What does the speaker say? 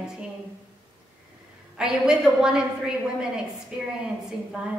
Are you with the 1 in 3 women experiencing violence?